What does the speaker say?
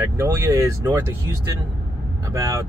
Magnolia is north of Houston, about